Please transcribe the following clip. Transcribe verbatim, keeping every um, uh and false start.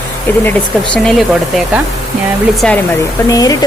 ഇതിന്റെ ഡിസ്ക്രിപ്ഷനിൽ കൊടുത്തേക്കാം, വിളിച്ചാലും മതി. അപ്പോൾ നേരിട്ട്.